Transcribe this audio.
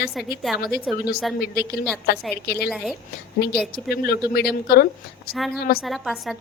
त्यासाठी त्यामध्ये चवीनुसार मीठ देखील मी आत्ताच ॲड केलेलं आहे आणि गॅसची flame low to medium करून छान हा मसाला 5-7.